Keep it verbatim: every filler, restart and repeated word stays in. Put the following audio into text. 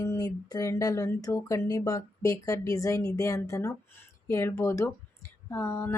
ಟ್ರೆಂಡಲ್ಲಂತೂ ಕಣ್ಣಿ ಬೇಕಾದ ಡಿಸೈನ್ ಇದೆ ಅಂತಲೂ ಹೇಳ್ಬೋದು.